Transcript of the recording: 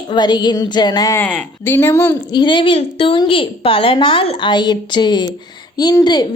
வருகின்றன. தினமும் இரவில் தூங்கி பல நாள் ஆயிற்று. இன்று.